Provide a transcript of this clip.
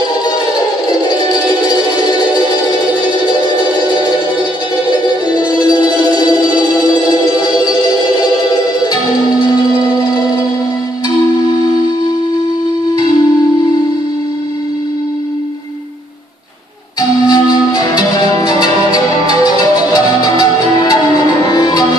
(no speech)